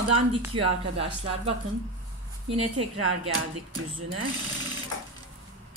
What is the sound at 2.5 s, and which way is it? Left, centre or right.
Speech, centre.